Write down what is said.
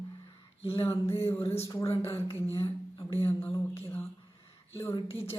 இல்லை வந்து ஒரு ஸ்டூடெண்ட்டாக இருக்கீங்க அப்படியா இருந்தாலும் ஓகே தான். இல்லை ஒரு டீச்சர்.